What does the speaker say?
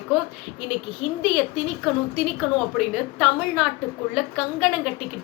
இன்னைக்கு ஹிந்தியை திணிக்கணும் திணிக்கணும் அப்படின்னு தமிழ்நாட்டுக்குள்ள கங்கணம் கட்டிக்கிட்டு.